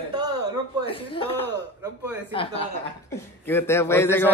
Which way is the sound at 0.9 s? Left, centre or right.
Left.